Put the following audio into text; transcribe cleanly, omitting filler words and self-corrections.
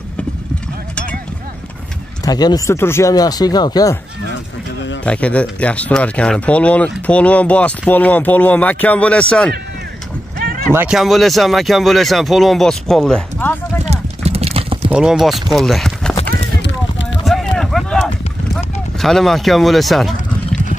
Takani ustida turishi ham yaxshi ekan, aka. Takada yaxshi turar ekan. Polvon, polvon bosdi, polvon, polvon mahkam bo'lasan. Mahkam bo'lasan, mahkam bo'lasan. Polvon bosib qoldi. Polvon bosib qoldi. Qani mahkam bo'lasan.